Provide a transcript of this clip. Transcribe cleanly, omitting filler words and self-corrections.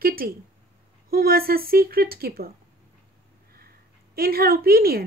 Kitty, who was her secret keeper. In her opinion,